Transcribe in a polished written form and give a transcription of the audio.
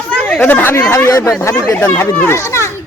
এই তো ভাবি, ভাবি, এই ভাবি দেন, ভাবি ধরো।